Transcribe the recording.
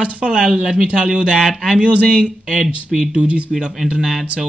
First of all, let me tell you that I'm using EdgeSpeed 2G speed of internet. So